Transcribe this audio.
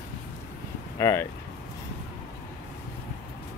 All right.